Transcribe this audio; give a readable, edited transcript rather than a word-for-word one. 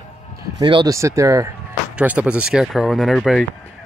Maybe I'll just sit there dressed up as a scarecrow and then everybody